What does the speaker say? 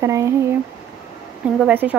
आए हैं ये। इनको वैसे।